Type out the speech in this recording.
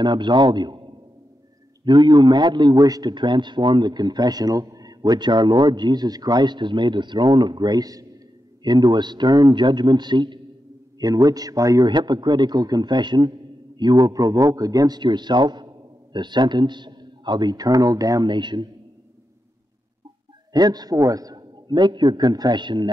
Absolve you? Do you madly wish to transform the confessional, which our Lord Jesus Christ has made a throne of grace, into a stern judgment seat, in which, by your hypocritical confession, you will provoke against yourself the sentence of eternal damnation? Henceforth, make your confession.